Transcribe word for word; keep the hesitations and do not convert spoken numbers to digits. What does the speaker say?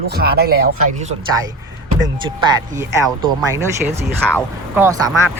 ลูกค้าได้แล้วใครที่สนใจ หนึ่งจุดแปด EL ตัว Minor Change สีขาว ก็สามารถ